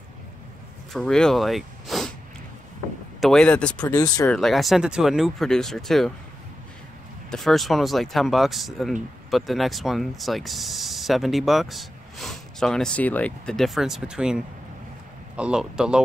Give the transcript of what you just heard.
For real, like, the way that this producer, like, I sent it to a new producer too. The first one was like 10 bucks, but the next one's like 70 bucks. So I'm gonna see like the difference between the lower.